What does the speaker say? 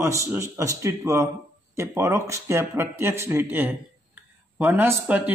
અસ્તિત્વ એ પરોક્ષ કે પ્રત્યક્ષ રીતે વનસ્પતિ.